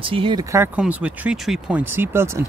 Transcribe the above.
See here, the car comes with 3 3-point seatbelts and